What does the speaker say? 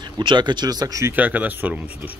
Uçağı kaçırırsak şu iki arkadaş sorumlusudur.